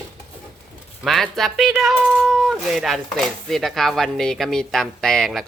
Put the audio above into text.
มาจ้ะพี่น้อง เงยดันเสร็จสิ้นนะคะ วันนี้ก็มีตำแตงแล้ว